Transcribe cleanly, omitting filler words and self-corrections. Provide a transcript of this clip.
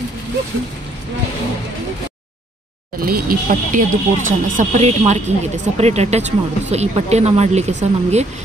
ಅಲ್ಲಿ ಈ ಪಟ್ಟಿಯದ್ದು portion separate marking ಇದೆ, ಸಪರೇಟ್ ಅಟ್ಯಾಚ್ ಮಾಡೋದು. ಸೊ ಈ ಪಟ್ಟಿಯನ್ನು ಮಾಡಲಿಕ್ಕೆ ಸಹ ನಮಗೆ.